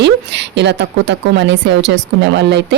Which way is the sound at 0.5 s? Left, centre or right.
Right.